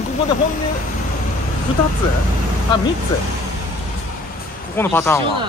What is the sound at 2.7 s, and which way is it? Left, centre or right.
Speech, centre.